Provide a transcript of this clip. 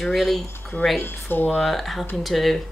Really great for helping to